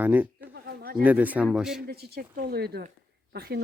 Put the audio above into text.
Yani Dur bakalım, ne desem boş. Yerinde çiçek doluydu. Bakayım.